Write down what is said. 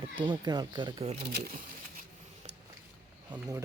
പുറത്തുനിന്നൊക്കെ ആൾക്കാരൊക്കെ വരുന്നുണ്ട്. അന്നിവിടെ.